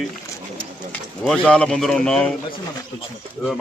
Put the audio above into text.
గోశాల ముందర ఉన్నాం.